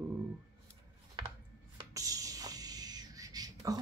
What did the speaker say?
Oh.